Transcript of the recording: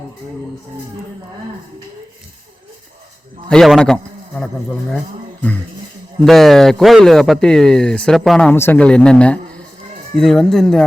ஐயா வணக்கம். வணக்கம், சொல்லுங்கள். இந்த கோயிலை பற்றி சிறப்பான அம்சங்கள் என்னென்ன? இது வந்து இந்த